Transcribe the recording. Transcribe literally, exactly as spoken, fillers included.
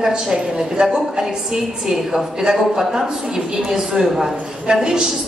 Корчагина, педагог Алексей Терехов, педагог по танцу Евгения Зуева. Кадриль.